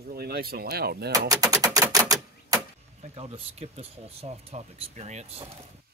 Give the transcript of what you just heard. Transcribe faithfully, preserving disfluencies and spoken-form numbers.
Really nice and loud now. I think I'll just skip this whole soft top experience.